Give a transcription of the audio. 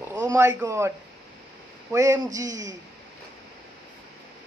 Oh my God, OMG.